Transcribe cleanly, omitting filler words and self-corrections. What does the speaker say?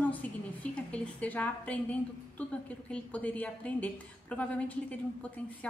Não significa que ele esteja aprendendo tudo aquilo que ele poderia aprender. Provavelmente ele teria um potencial.